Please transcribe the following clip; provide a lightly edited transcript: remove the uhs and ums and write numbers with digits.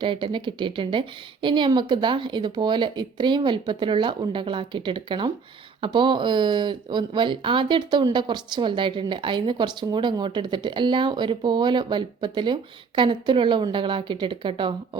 തന്നെ കിട്ടിയിട്ടുണ്ട്. ഇനി നമുക്കിതാ ഇതുപോലെ ഇത്രയും വലുപ്പത്തിലുള്ള ഉണ്ടകളാക്കിയിട്ടെടുക്കണം. അപ്പോൾ ആദ്യം എടുത്ത ഉണ്ട കുറച്ച് വലുതായിട്ടുണ്ട്. അതിന് കുറച്ചും കൂടെ അങ്ങോട്ട് എടുത്തിട്ട് എല്ലാം ഒരുപോലെ വലുപ്പത്തിലും കനത്തിലുള്ള ഉണ്ടകളാക്കിയിട്ട് എടുക്കാം കേട്ടോ.